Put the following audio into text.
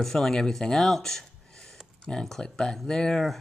Filling everything out, and click back there.